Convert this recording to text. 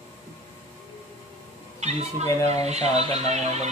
Busy ka na kung isang lang.